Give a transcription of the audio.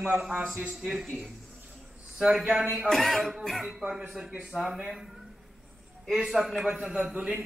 आशीष तिर्की सरज्ञानी और सर्वोच्च परमेश्वर के सामने इस अपने वचन दुल्हन।